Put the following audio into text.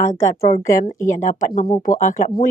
Agar program yang dapat memupuk akhlak mulia.